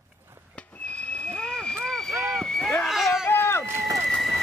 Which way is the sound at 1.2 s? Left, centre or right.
Centre.